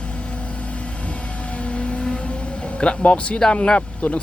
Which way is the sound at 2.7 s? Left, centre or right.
Left.